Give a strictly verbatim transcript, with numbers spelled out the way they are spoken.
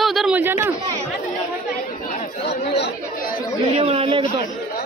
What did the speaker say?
उधर मुझे ना। वीडियो बना ले तो।